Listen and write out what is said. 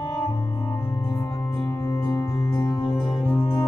E flat. No worries.